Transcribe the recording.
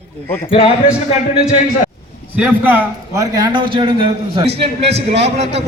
మీరు operation continue చేయండి sir. Safe గా వారికి హ్యాండ్ ఓవర్ చేయడం జరుగుతుంది sir. Incident place లోపలంతా.